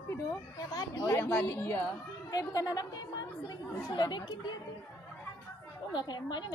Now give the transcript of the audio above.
Dong. Yang tadi. Oh, yang tadi iya. Kayak bukan anaknya emang sering ledekin dia tuh. Oh, nggak kayak emaknya.